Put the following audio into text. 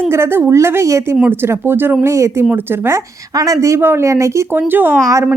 உள்ளவே ஏற்றி முடிச்சிடுவேன், பூஜை ரூம்லேயே ஏற்றி முடிச்சிருவேன். ஆனால் தீபாவளி அன்னைக்கு கொஞ்சம் 6 மணி.